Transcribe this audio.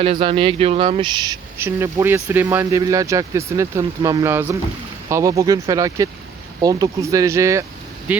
Eczaneye gidiyorlarmış. Şimdi buraya Süleyman Demirel Caddesi'ni tanıtmam lazım. Hava bugün felaket, 19 dereceye değil.